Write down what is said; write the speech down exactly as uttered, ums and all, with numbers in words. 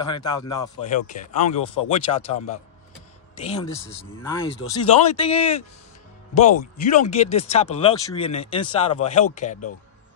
a hundred thousand dollars for a Hellcat. I don't give a fuck what y'all talking about. Damn, this is nice though. See, the only thing is, bro, you don't get this type of luxury in the inside of a Hellcat though.